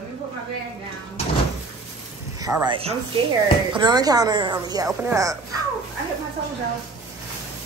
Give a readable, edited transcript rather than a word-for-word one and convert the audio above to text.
Let me put my bag down. All right. I'm scared. Put it on the counter. Yeah, open it up. Oh, I hit my toes out.